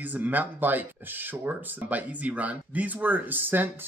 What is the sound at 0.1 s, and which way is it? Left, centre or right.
Speech, right.